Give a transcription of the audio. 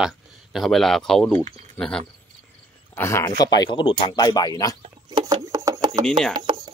นะครับ เวลาเขาดูดนะครับ อาหารเข้าไปเขาก็ดูดทางใต้ใบนะ แต่ทีนี้เนี่ย